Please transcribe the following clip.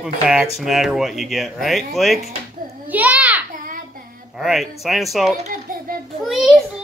Packs, no matter what you get, right, Blake? Yeah! All right, sign us out. Please.